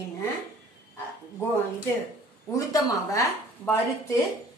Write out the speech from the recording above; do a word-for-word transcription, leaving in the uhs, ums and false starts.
இது உளுத்த மாவை வறுத்து.